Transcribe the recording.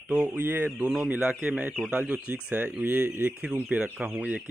तो ये दोनों मिला के मैं टोटल जो चिक्स है ये एक ही रूम पे रखा हूँ, एक।